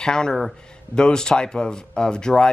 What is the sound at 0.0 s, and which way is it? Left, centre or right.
Speech, centre.